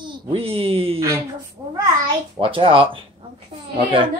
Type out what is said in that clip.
Wee. I go for a ride. Watch out. Okay. Okay.